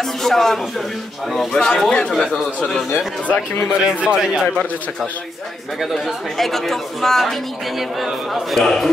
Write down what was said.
Słyszałam. No właśnie mówię, czemu ja tam odszedłem, nie? Za jakim numerem fali najbardziej czekasz? Mega dobrze. Ego Top Mami nigdy nie był.